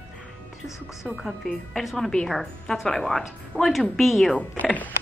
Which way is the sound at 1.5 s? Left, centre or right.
Centre.